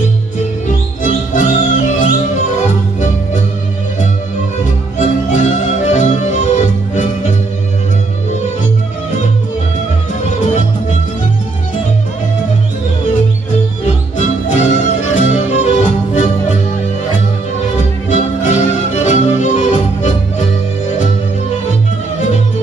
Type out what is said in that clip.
(no speech)